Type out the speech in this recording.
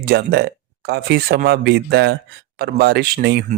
جاندا ہے۔ کافی سماں بیتدا ہے، پر بارش نہیں ہوندی۔